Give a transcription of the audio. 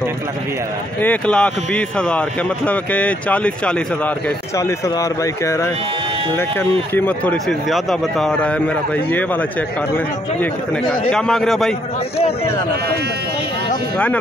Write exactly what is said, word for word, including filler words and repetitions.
एक लाख बीस हज़ार। एक लाख बीस हज़ार के, मतलब के चालीस चालीस हज़ार के। चालीस हज़ार भाई कह रहा है, लेकिन कीमत थोड़ी सी ज़्यादा बता रहा है मेरा भाई। ये वाला चेक कर लें, ये कितने का है? क्या मांग रहे हो भाई? फाइनल?